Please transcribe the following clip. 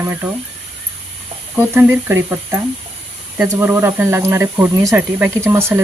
Tomato, कोथिंबीर, कढीपत्ता, त्याचबरोबर आपल्याला लागणारे फोडणीसाठी बाकीचे मसाले.